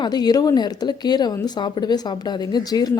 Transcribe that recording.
அது இரவு நேரத்தில் கீரை வந்து சாப்பிடவே சாப்பிடாதீங்க, ஜீரணம்.